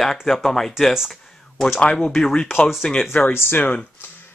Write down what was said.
Backed up on my disc, which I will be reposting it very soon.